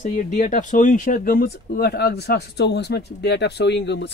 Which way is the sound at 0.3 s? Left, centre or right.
Left.